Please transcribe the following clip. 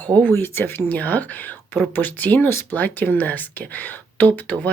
Нараховується в днях пропорційно сплаті внески. Тобто